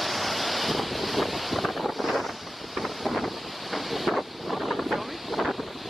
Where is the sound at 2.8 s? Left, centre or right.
Centre.